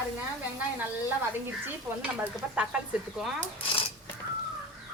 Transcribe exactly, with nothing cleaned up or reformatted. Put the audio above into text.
பாருங்க, வெங்காயம் நல்லா வதங்கிடுச்சு. இப்போ வந்து நம்ம அதுக்கப்புறம் தக்காளி சேர்த்துக்குவோம்.